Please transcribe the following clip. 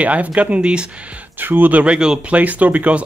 I have gotten these through the regular Play Store because